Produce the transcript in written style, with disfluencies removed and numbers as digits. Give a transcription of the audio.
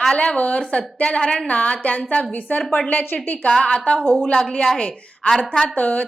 आल्यावर सत्ताधाऱ्यांना त्यांचा विसर पडल्याची टीका आता होऊ लागली आहे. अर्थातच.